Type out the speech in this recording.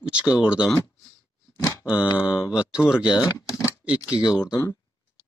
3 ga urdim va 4 ga, 2 ga urdim.